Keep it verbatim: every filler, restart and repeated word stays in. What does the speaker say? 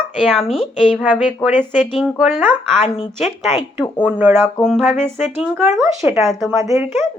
আমি এইভাবে করে সেটিং করলাম, আর নিচেরটা একটু অন্যরকমভাবে সেটিং করব, সেটা তোমাদেরকে।